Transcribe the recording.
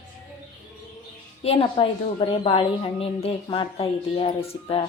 ಏನಪ್ಪ ಇದು, ಬರೀ ಬಾಳೆಹಣ್ಣಿಂದೇ ಮಾಡ್ತಾ ಇದೆಯಾ ರೆಸಿಪ?